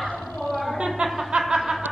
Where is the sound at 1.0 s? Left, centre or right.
Centre.